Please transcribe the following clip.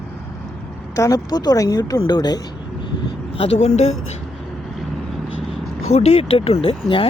തണുപ്പ് തുടങ്ങിയിട്ടുണ്ട് ഇവിടെ. അതുകൊണ്ട് ഹുഡി ഇട്ടിട്ടുണ്ട്. ഞാൻ.